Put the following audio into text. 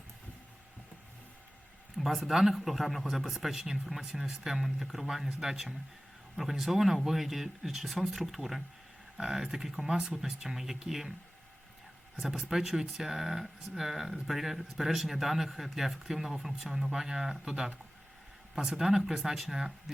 База даних програмного забезпечення інформаційної системи для керування задачами організована у вигляді JSON-структури з декількома сутностями, які забезпечують збереження даних для ефективного функціонування додатку. База даних призначена.